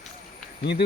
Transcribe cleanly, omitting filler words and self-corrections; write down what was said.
നീ ഇത്.